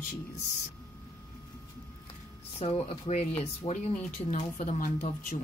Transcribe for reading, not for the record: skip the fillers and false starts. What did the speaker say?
So Aquarius, what do you need to know for the month of June?